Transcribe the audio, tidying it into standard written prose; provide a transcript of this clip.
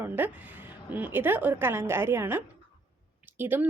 ഇത് ഒരു കലങ്കാരിയാണ്. ഇതും.